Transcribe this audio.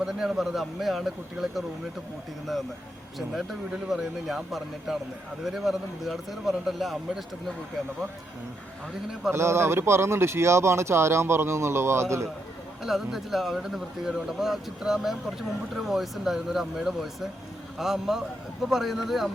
തന്നെയാണ് പറഞ്ഞത്, അമ്മയാണ് കുട്ടികളൊക്കെ റൂമിലിട്ട് പൂട്ടിയിരുന്നതെന്ന്. പക്ഷെ എന്നിട്ട് വീഡിയോയിൽ പറയുന്നത് ഞാൻ പറഞ്ഞിട്ടാണെന്ന്. അതുവരെ പറയുന്നത് മുതുകാട് സാർ പറഞ്ഞിട്ടല്ല, അമ്മയുടെ ഇഷ്ടത്തിന് പൂട്ടിയാണ്. അപ്പോൾ അവരിങ്ങനെ അല്ല, അത് അവർ പറയുന്നുണ്ട് ഷിയാബാണ് ചാരാൻ പറഞ്ഞു എന്നുള്ളത് വാതില്. അല്ല, അതെന്താ വെച്ചാൽ അവരുടെ നിവൃത്തികേടുകൊണ്ട്. അപ്പോൾ ചിത്ര മാം കുറച്ച് മുമ്പിട്ടൊരു വോയിസ് ഉണ്ടായിരുന്നു, ഒരു അമ്മയുടെ വോയിസ്. ആ അമ്മ ഇപ്പോൾ പറയുന്നത്.